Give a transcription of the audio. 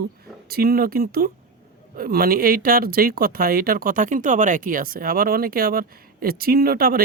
চিহ্ন কিন্তু মানে এইটার যেই কথা, এইটার কথা কিন্তু আবার একই আছে। আবার অনেকে আবার চিহ্নটা আবার।